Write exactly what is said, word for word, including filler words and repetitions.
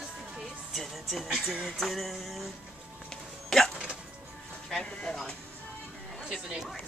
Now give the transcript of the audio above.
Yeah. Try to put that on. Tiffany.